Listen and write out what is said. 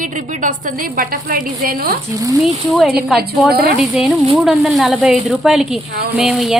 Repeat వస్తుంది butterfly design. Jimmy Choo and cut border design 345 రూపాయలకి. మేము.